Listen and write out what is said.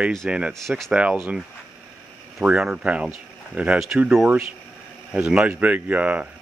Weighs in at 6,300 pounds. It has two doors, has a nice big